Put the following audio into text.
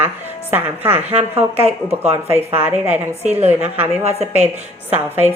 3 ค่ะ ห้ามเข้าใกล้อุปกรณ์ไฟฟ้าใดๆทั้งสิ้นเลยนะคะ ไม่ว่าจะเป็นเสาไฟ